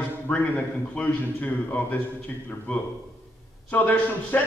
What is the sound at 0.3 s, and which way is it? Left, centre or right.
Speech, centre.